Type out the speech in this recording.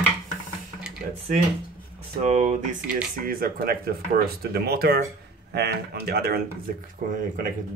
Let's see. So these ESCs are connected, of course, to the motor, and on the other end is connected.